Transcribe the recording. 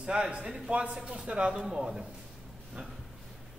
Ele pode ser considerado um model, né?